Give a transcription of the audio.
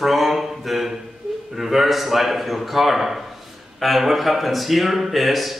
From the reverse light of your car. And what happens here is